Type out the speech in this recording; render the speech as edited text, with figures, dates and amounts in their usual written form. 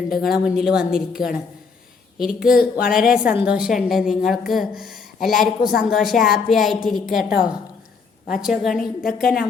നിങ്ങളെ മുന്നിൽ വന്നിരിക്കുകയാണ്. എനിക്ക് വളരെ സന്തോഷമുണ്ട്. നിങ്ങൾക്ക് എല്ലാവർക്കും സന്തോഷം, ഹാപ്പി ആയിട്ടിരിക്കുക കേട്ടോ. വാച്ചോക്കണി ഇതൊക്കെ.